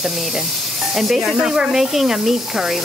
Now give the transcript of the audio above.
The meat in. And basically we're making a meat curry,